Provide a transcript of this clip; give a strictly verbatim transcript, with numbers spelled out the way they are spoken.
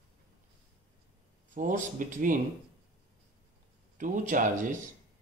Force between two charges.